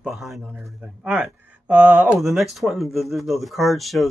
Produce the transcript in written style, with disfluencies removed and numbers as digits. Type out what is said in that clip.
Behind on everything. All right. Oh, the next one, the card shows.